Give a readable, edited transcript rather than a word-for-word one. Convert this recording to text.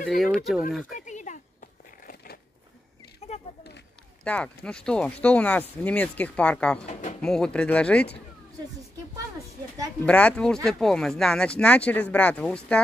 Смотри, утенок. Так, ну что у нас в немецких парках могут предложить? Сосиски помес. Братвурст и помес. Да, начали с братвурста.